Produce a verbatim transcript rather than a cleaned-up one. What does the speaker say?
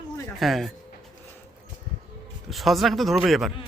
হ্যাঁ, সজনা কিন্তু ধরবে এবার।